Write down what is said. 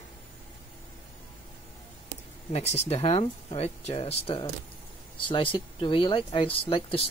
Next is the ham. Alright, just slice it the way you like. I like to